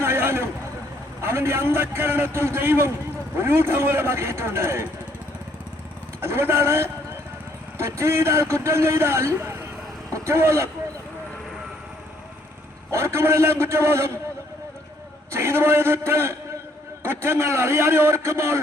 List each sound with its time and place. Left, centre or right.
0.0 s a sound: right
1.2 s a man's voice: right
6.2 s a man's voice: right
12.9 s a man's voice: right
15.3 s a man's voice: right